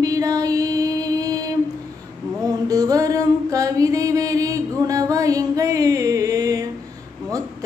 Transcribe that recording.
விடாயே. மூண்டு வரும் கவிதை வெறி குணவயங்கள் மொத்த.